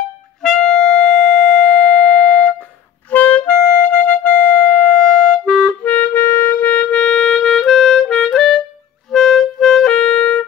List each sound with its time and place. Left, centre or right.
0.4 s music: centre
3.1 s music: left
5.0 s clarinet: centre
5.9 s music: left; by 8.1 s centre
8.3 s clarinet: centre
9.1 s music: centre